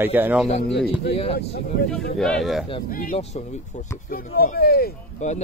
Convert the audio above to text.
Are you getting on in the league? GDS, you know? Yeah. Yeah, we lost one the week before 6-3 in the cup. But.